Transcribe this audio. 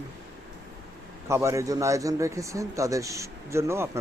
খাবারের জন্য আয়োজন রেখেছেন, তাদের জন্য আপনারা।